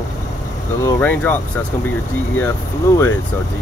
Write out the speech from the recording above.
The little raindrops, that's gonna be your DEF fluid. So